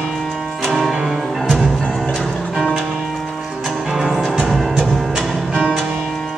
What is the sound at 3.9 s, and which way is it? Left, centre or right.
Music, centre.